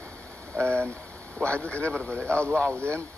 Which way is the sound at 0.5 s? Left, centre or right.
Right.